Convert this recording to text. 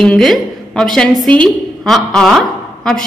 இங்கு, option C அ ஆ, option